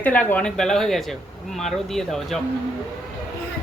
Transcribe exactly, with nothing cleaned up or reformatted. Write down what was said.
লাগো, অনেক বেলা হয়ে গেছে, মারও দিয়ে দাও, যাও।